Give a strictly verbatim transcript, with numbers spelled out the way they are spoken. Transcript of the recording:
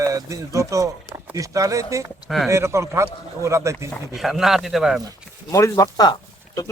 যত স্টারে দিক হ্যাঁ। এরকম স্বাদ ওরা দিতে দিতে না দিতে পারে না। মরিচ ভর্তা।